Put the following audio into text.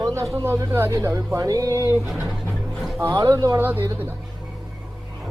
നഷ്ടം നോക്കിയിട്ട് കാര്യമില്ല. പണി ആളൊന്നും പണിതാ തീരത്തില്ല.